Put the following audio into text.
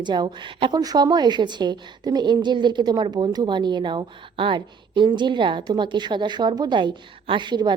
যাও। এখন সময় এসেছে, তুমি এঞ্জেলদেরকে তোমার বন্ধু বানিয়ে নাও, আর এঞ্জেলরা তোমাকে সদা সর্বদাই আশীর্বাদ।